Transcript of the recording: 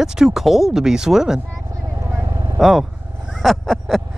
It's too cold to be swimming. Actually, we were. Oh.